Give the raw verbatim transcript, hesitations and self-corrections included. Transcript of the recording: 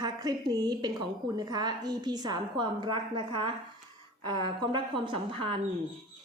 คลิปนี้เป็นของคุณนะคะ อี พี สาม ความรักนะคะ ความรักความสัมพันธ์